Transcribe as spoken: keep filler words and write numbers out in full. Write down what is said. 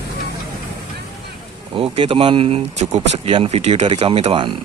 Oke teman, cukup sekian video dari kami teman.